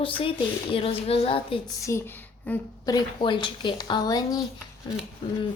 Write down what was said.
Перекусити і розв'язати ці прикольчики, але ні.